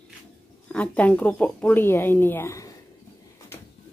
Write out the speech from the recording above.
Adang kerupuk puli ya ini ya.